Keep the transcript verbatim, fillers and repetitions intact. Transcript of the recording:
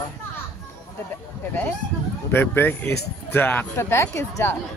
Bebek? Bebek is duck. Bebek is duck.